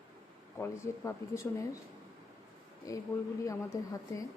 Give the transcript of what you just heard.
Collegiate পাবলিকেশনের এই বইগুলি আমাদের হাতে।